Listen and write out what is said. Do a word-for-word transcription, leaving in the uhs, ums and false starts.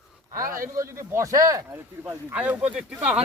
হ্যাঁ, এদিকে যদি বসে আরে উপর।